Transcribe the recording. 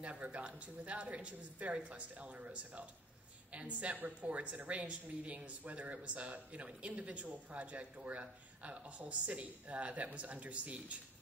Never gotten to without her, and she was very close to Eleanor Roosevelt and sent reports and arranged meetings, whether it was an individual project or a whole city that was under siege.